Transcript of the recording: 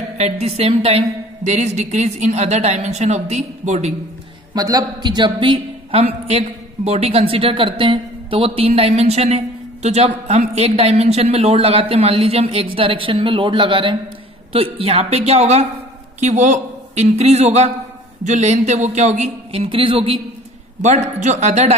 At the same time there is decrease in other dimension of the body. मतलब कि जब भी हम एक बॉडी कंसीडर करते हैं तो वो तीन डायमेंशन है, तो जब हम एक डायमेंशन में लोड लगाते हैं, मान लीजिए हम एक्स डायरेक्शन में लोड लगा रहे हैं, तो यहाँ पे क्या होगा कि वो इंक्रीज होगा, जो लेंथ है वो क्या होगी, इंक्रीज होगी, बट जो अदर।